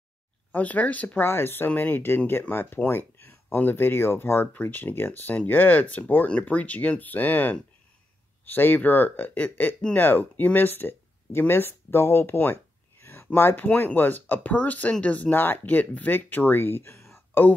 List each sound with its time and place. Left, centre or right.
0.5 s speech: left
1.2 s speech: left
13.0 s a sound: left
13.3 s speech: left
15.3 s speech: left